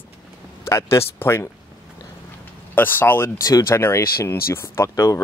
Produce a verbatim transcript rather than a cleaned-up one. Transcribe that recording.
At this point, a solid two generations you fucked over.